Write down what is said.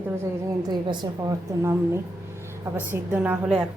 বসে গেছে, কিন্তু এই পাশে হওয়ার তো নাম নেই। আবার সিদ্ধ না হলে এক।